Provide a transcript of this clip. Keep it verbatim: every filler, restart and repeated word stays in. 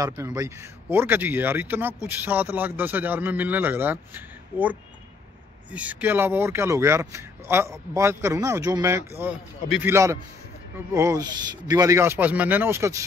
रुपये में भाई। और क्या चाहिए यार, इतना कुछ सात लाख दस हज़ार में मिलने लग रहा है। और इसके अलावा और क्या लोगे यार। आ, बात करूँ ना जो मैं अभी फ़िलहाल वो दिवाली के आसपास मैंने ना उसका।